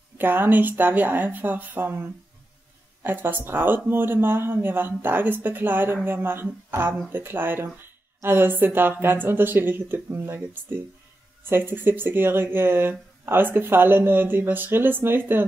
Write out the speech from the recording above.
Gar nicht, da wir einfach vom etwas Brautmode machen. Wir machen Tagesbekleidung, wir machen Abendbekleidung. Also es sind auch ganz unterschiedliche Typen. Da gibt's die 60-, 70-jährige Ausgefallene, die was Schrilles möchte.